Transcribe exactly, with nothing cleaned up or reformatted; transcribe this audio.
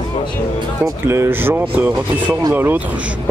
Par contre, les jantes rotiformes dans l'autre, je suis pas